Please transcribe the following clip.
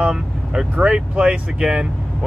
A great place again.